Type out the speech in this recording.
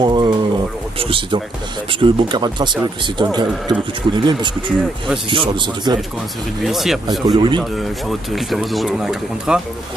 Parce que bon, Carpentras, c'est vrai que c'est un club que tu connais bien, puisque tu sors de cette club. Je commence le rugby ici, après à l'école de rugby. Je suis de retourner à Carpentras.